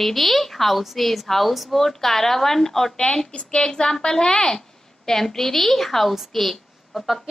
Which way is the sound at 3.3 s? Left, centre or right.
Left.